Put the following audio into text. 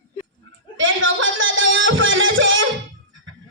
બેન, મફતમાં દવા આપવાના છે.